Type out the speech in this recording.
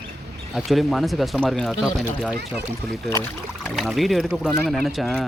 Actually மனசு கஷ்டமாக இருக்குங்க, அக்கா பையன் இப்படி ஆயிடுச்சு அப்படின்னு சொல்லிட்டு. நான் வீடியோ எடுக்கக்கூடாதுன்னு நினச்சேன்.